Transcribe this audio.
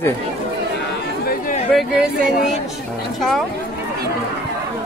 Burger, sandwich, chow.